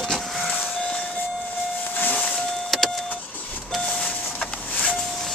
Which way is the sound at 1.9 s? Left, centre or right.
Left.